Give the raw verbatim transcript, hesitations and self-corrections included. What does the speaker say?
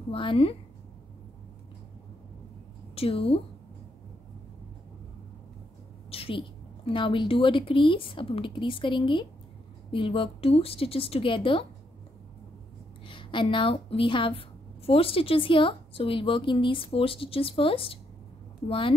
One, two, three. Now we'll do a decrease. अब हम decrease करेंगे. We'll work two stitches together, and now we have four stitches here, so we'll work in these four stitches first. One.